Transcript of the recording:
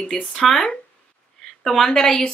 This time. The one that I used